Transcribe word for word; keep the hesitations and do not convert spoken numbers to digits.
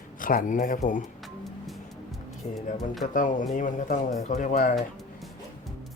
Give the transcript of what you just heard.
ขลันนะครับผม โอเคเดี๋ยวมันก็ต้องอันนี้มันก็ต้องเลยเขาเรียกว่าอะไร